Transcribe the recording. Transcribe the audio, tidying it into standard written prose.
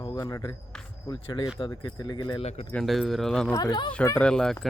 ಹೋಗೋಣ ನಡ್ರಿ. ಫುಲ್ ಚಳಿ ಇತ್ತು, ಅದಕ್ಕೆ ತಲೆಗಿಲೆ ಎಲ್ಲ ಕಟ್ಕೊಂಡು ಇವರೆಲ್ಲ ನೋಡ್ರಿ, ಸ್ವೆಟ್ರ್ ಎಲ್ಲ ಹಾಕೊಂಡು.